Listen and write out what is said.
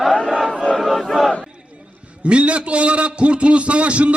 Millet olarak Kurtuluş Savaşı'nda.